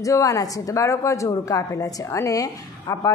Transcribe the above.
જોવાના છે. તો બાળકો, જોડકા આપેલા છે અને આ.